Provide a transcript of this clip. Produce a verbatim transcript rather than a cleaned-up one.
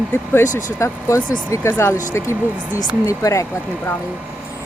Пишуть, що так в консульстві казали, що такий був здійснений переклад неправильний.